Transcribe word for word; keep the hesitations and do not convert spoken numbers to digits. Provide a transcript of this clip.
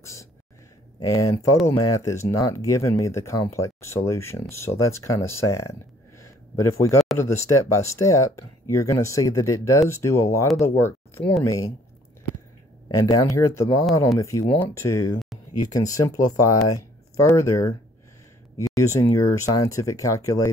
And Photomath is not giving me the complex solutions, so that's kind of sad. But if we go to the step-by-step, you're gonna see that it does do a lot of the work for me. And down here at the bottom, if you want to, you can simplify further using your scientific calculator.